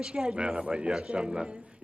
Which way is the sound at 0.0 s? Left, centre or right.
Centre.